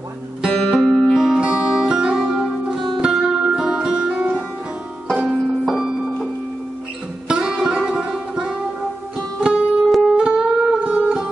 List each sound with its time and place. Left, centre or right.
0.7 s music: centre
1.1 s music: centre
1.4 s music: centre
5.1 s banjo: centre
5.7 s music: centre
7.2 s music: centre
9.8 s music: centre
10.1 s music: centre